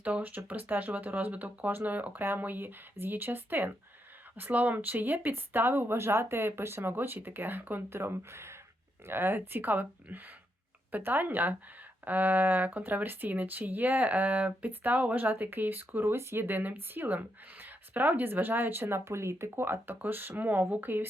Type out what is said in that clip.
Того, щоб простежувати розвиток кожної окремої з її частин. Словом, чи є підстави вважати, пише Магочій, таке цікаве питання, контроверсійне, чи є підстава вважати Київську Русь єдиним цілим? Справді, зважаючи на політику, а також мову Київської